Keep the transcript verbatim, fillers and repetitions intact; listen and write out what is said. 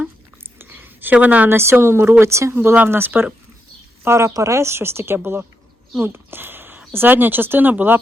Ще вона на сьомому році була в нас пар... парапарез, щось таке було. Ну, задня частина була.